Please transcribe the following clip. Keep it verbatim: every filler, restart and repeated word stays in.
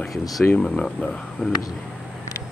I can see him or not now. Where is he?